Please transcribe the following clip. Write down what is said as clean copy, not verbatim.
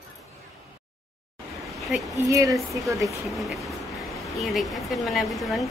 तो ये रस्सी को देखिए, देखो ये देखिए, फिर मैंने अभी तुरंत।